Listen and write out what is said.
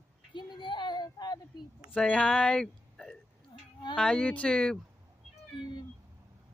Give me the other people. Say hi. Hi, YouTube.